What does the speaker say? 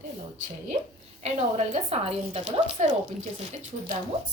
ఇలా వచ్చాయి. అండ్ ఓవరాల్గా సారీ అంతా కూడా ఒకసారి ఓపెన్ చేసి అయితే చూద్దాము.